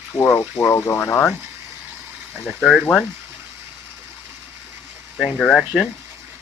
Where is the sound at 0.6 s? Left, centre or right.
Left.